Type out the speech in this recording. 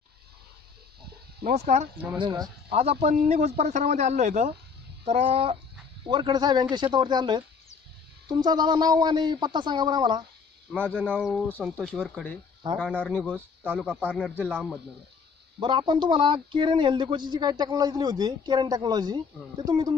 नमस्कार. नमस्कार. आज आपण निघोज परिसरामध्ये आलो आहे, तर वरखडे साहेब यांच्या शेतावरती आलो आहे. तुमचा दादा नाव आणि पत्ता सांगा बरं आम्हाला. माझं नाव संतोष वरखडे, राहणार निघोज, तालुका पारनेर, जिल्हा अहमदनगर. बरं, आपण तुम्हाला केरन हेल्दी कोचीची काही टेक्नॉलॉजी दिली होती, केरन टेक्नॉलॉजी, ते तुम्ही.